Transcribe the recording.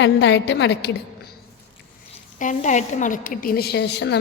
രണ്ടായിട്ട് മടക്കിടുക. രണ്ടായിട്ട് മടക്കിയിട്ടതിന് ശേഷം.